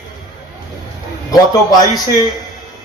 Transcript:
গত 22শে